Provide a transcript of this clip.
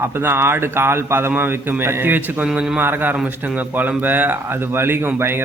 அப்பதான் ஆடு கால் பதமாக வைக்குமே. கத்தி வச்சு கொஞ்சம் கொஞ்சமாக அறக்க ஆரம்பிச்சிட்டோங்க குழம்ப. அது வலிக்கும் பயங்கர.